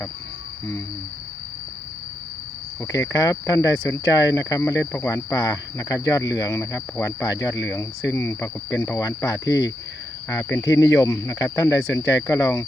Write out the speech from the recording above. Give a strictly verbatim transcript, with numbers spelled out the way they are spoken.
อืม โอเคครับ ท่านใดสนใจนะครับเมล็ดผักหวานป่านะครับ ยอดเหลืองนะครับผักหวานป่ายอดเหลือง ซึ่งปรากฏเป็นผักหวานป่าที่ อ่าเป็นที่นิยมนะครับ ท่านใดสนใจก็ลอง